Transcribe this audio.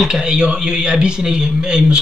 Iyo aabihiis inay.